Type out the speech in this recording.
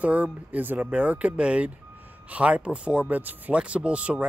Therm is an American-made, high-performance, flexible ceramic.